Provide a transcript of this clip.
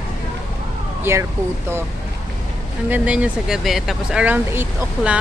Pier po to. Ang ganda niya sa gabi. Tapos around 8 o'clock,